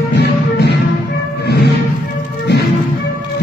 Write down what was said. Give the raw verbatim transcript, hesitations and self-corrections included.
(no speech)